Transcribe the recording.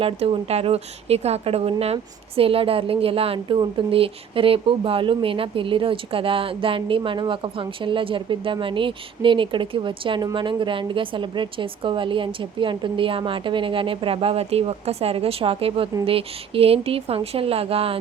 మాట్లాడుతూ ఉంటారు. ఇక అక్కడ ఉన్న శీలా డార్లింగ్ ఇలా అంటూ ఉంటుంది, రేపు బాలు మీనా పెళ్లి రోజు కదా, దాన్ని మనం ఒక ఫంక్షన్లా జరిపిద్దామని నేను ఇక్కడికి వచ్చాను, మనం గ్రాండ్గా సెలబ్రేట్ చేసుకోవాలి అని చెప్పి అంటుంది. ఆ మాట వినగానే ప్రభావతి ఒక్కసారిగా షాక్ అయిపోతుంది. ఏంటి ఫంక్షన్ లాగా?